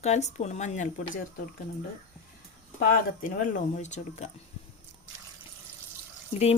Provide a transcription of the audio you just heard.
1/4 spoon മഞ്ഞൾപ്പൊടി ചേർത്ത് കൊടുക്കുന്നുണ്ട്. പാകത്തിന് വെള്ളവും ഒഴിച്ചു കൊടുക്കുക. ഗ്രീൻ